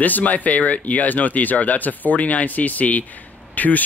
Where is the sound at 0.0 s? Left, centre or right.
Left.